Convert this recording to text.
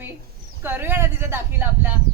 करूया ना तिचा दाखिला आपला.